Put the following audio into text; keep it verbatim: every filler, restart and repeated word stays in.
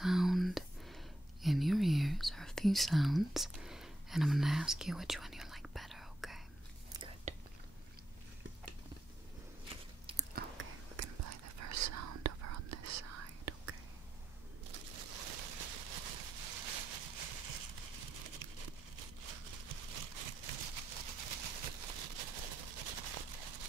Sound in your ears, or a few sounds, and I'm gonna ask you which one you like better, okay? Good. Okay, we're gonna play the first sound over on this side, okay?